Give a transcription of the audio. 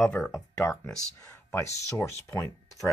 Lover of Darkness by Sourcepoint.